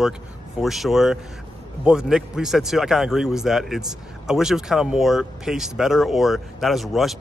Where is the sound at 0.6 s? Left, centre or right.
Centre.